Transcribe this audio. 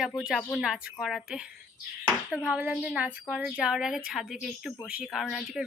যাবো নাচ করাতে। তো ভাবলাম যে নাচ করাতে যাওয়ার আগে ছাদে গিয়ে একটু বসি, কারণ আজকে।